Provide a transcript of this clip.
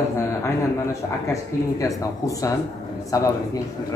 Aynan mana shu Akash klinikasidan xursand, sababini keyin tushuntiraman.